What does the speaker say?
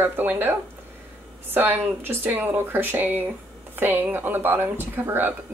Up the window. So I'm just doing a little crochet thing on the bottom to cover up.